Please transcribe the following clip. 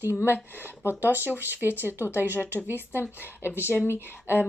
My, bo to się w świecie tutaj rzeczywistym, w ziemi.